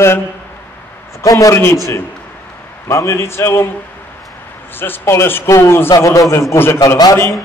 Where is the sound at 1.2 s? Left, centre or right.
Left.